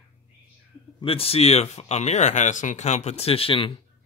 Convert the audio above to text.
Let's see if Amira has some competition.